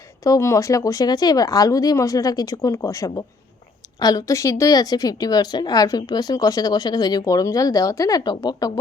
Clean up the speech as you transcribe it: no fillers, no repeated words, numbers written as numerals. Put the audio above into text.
তো মশলা কষে গেছে, এবার আলু দিয়ে মশলাটা কিছুক্ষণ কষাবো। আলু তো সিদ্ধই আছে 50%, আর 50% কষাতে কষাতে হয়ে যাবে। গরম জল দেওয়াতে না টকবক টকবক।